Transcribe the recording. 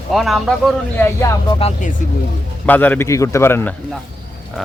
এখন আমরা গরু নিয়ে আইয়া আমরা কানতে এসি বই। বাজারে বিক্রি করতে পারেন না? না।